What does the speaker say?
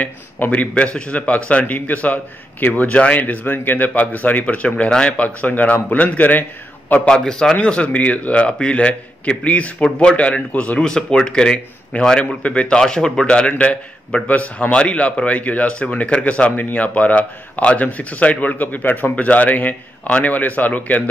और मेरी best wishes है पाकिस्तान टीम के साथ कि वो जाएं लिस्बन के अंदर, पाकिस्तानी परचम लहराएं, पाकिस्तान का नाम बुलंद करें। और पाकिस्तानियों से मेरी अपील है कि please football talent को ज़रूर सपोर्ट करें। हमारे मुल्क पे बेतहाशा फुटबॉल टैलेंट है, बट बस हमारी लापरवाही की वजह से वो निखर के सामने नहीं आ पा रहा। आज हम 6 side world cup के प्लेटफॉर्म पर जा रहे हैं। आने वाले सालों के अंदर।